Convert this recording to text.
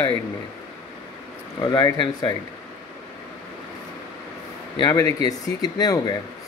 Side में और right hand side. यहाँ पे देखिए सी कितने हो गए?